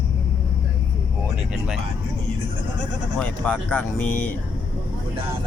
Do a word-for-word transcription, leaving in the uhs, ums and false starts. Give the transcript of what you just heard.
โอ้นี่เห็นไหม ห้วยปลากั้งมี